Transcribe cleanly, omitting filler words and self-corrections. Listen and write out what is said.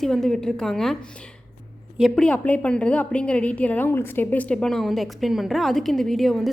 வந்து விட்டுருக்காங்க. எப்படி அப்ளை பண்ணுறது அப்படிங்கிற டீட்டெயிலெல்லாம் உங்களுக்கு ஸ்டெப் பை ஸ்டெப்பாக நான் வந்து எக்ஸ்பிளைன் பண்ணுறேன். அதுக்கு இந்த வீடியோ வந்து.